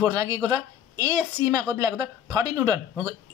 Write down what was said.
Force लागेको छ। एसीमा कति लागेको छ? 30 न्युटन। भनेको।